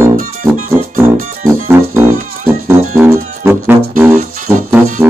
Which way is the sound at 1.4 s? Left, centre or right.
Centre.